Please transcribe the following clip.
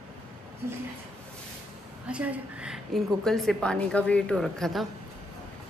जल्दी आजा आजा आजा। इनको कल से पानी का वेट हो रखा था।